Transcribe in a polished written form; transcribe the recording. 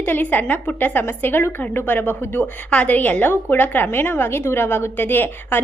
ಸಣ್ಣ ಪುಟ್ಟ ಸಮಸ್ಯೆಗಳು ಕಂಡುಬರಬಹುದು, ಆದರೆ ಎಲ್ಲವೂ ಕೂಡ ಕ್ರಮೇಣವಾಗಿ ದೂರವಾಗುತ್ತದೆ.